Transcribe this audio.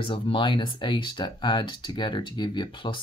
Of minus 8 that add together to give you plus